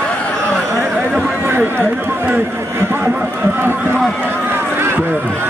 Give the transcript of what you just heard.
Aida boy, aida boy.